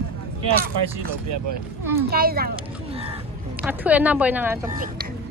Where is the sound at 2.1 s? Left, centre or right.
Right.